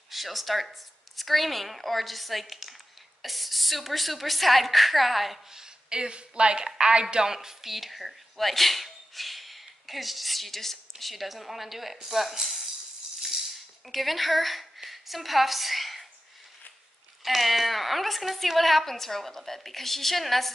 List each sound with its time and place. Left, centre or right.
0.1 s speech: centre
5.5 s a woman's voice: centre
7.3 s speech: centre
13.2 s a sound: centre
17.2 s speech: centre